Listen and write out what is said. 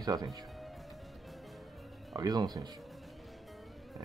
沢選手、上園選手。